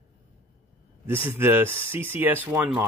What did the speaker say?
This is the CCS1 model.